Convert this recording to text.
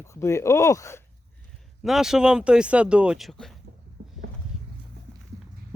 Би. Ох, нащо вам той садочок?